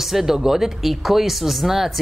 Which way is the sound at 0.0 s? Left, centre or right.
Centre.